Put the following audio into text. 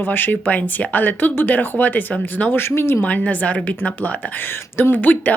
Вашої пенсії, але тут буде рахуватись вам знову ж мінімальна заробітна плата. Тому будьте